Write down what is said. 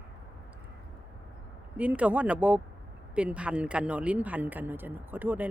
ลิ้นกับฮอดน่ะบ่เป็นพันกันเนาะลิ้นพันกันเนาะจ้ะเนาะขอโทษ.